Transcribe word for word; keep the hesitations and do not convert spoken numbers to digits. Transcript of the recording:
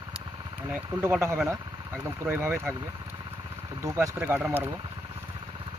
মানে উল্টো পাল্টা হবে না, একদম পুরো এইভাবেই থাকবে। তো দু পাশ করে গার্ডার মারবো।